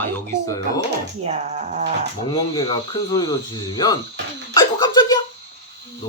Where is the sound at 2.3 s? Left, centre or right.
Centre.